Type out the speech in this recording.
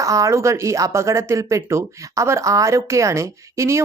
ആളുകൾ ഈ അപകടത്തിൽപ്പെട്ടു, അവർ ആരൊക്കെയാണ്, ഇനിയും